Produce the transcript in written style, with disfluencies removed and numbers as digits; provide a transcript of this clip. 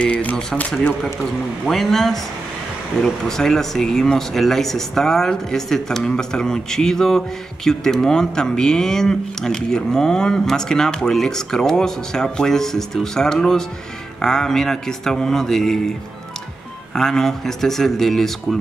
Nos han salido cartas muy buenas, pero pues ahí las seguimos. El Ice Start, este también va a estar muy chido. Cutemon también, el Birmon, más que nada por el X-Cross, o sea, puedes usarlos. Ah, mira, aquí está uno de... Ah, no, este es el del Skull.